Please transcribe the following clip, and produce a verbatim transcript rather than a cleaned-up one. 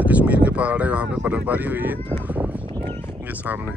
कश्मीर के पहाड़ है, वहाँ पे बर्फबारी हुई है ये सामने।